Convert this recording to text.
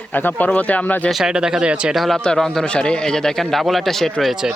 এখন পরবর্তী আমরা যে শাড়িটা দেখা যাচ্ছে এটা হলো আপনার রংধনু শাড়ি। এই যে দেখেন ডাবল একটা শেড রয়েছে।